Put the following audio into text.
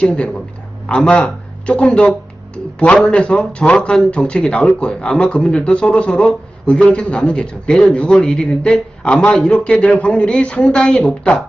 시행되는 겁니다. 아마 조금 더 보완을 해서 정확한 정책이 나올 거예요. 아마 그분들도 서로서로 의견을 계속 나누겠죠. 내년 6월 1일인데 아마 이렇게 될 확률이 상당히 높다.